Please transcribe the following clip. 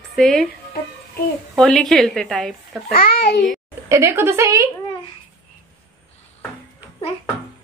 से होली खेलते टाइम। तब तक के लिए देखो तो सही।